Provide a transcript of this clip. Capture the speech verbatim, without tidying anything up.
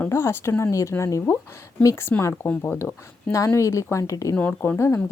ಅಷ್ಟನ್ನು ನೀರನ್ನ ನೀವು ಮಿಕ್ಸ್ ಮಾಡ್ಕೊಬೋದು. ನಾನು ಇಲ್ಲಿ ಕ್ವಾಂಟಿಟಿ ನೋಡಿಕೊಂಡು ನಮಗೆ.